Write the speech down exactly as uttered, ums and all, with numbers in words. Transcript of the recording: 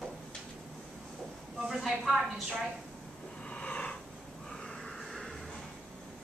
Over the hypotenuse, right?